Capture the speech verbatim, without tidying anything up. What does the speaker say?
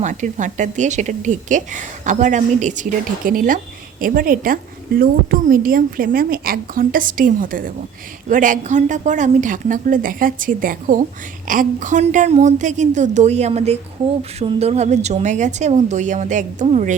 মাটির ভাঁড়টা দিয়ে সেটা ঢেকে আবার আমি ডেচকিটা ঢেকে নিলাম। এবার এটা low to medium ফ্লেমে আমি এক ঘন্টা স্টিম হতে দেবো। এবার এক ঘন্টা পর আমি ঢাকনা খুলে দেখাচ্ছি, দেখো এক ঘন্টার মধ্যে কিন্তু দই আমাদের খুব সুন্দরভাবে জমে গেছে এবং দই আমাদের একদম রেডি।